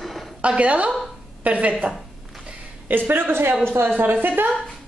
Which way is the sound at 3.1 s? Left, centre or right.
Right.